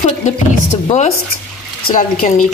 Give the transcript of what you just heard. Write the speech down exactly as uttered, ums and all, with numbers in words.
Put the peas to burst so that we can make